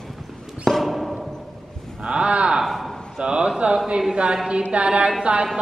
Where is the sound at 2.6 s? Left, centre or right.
Centre.